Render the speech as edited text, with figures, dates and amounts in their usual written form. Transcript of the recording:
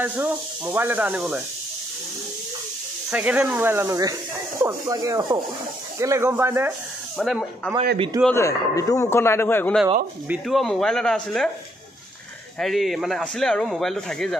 আছোঁ মোবাইল এটা আনিবলৈ, second hand mobile আনোগৈ সঁচাকৈ। অ' কেলৈ গম পাইনে? মানে আমাৰ এই বিটুৰ যে, বিটুৰ মুখত নাই দেখুওৱা, একো নাই বাৰু। বিটুৰ মোবাইল এটা আছিলে, হেৰি মানে আছিলে আৰু মোবাইলটো থাকি যায়।